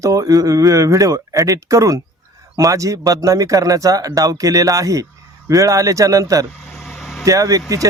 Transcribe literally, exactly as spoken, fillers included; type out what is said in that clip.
तो video edit करून माझी बदनामी करण्याचा डाव केलेला आहे. वेळ आल्याच्या नंतर त्या व्यक्तीचे.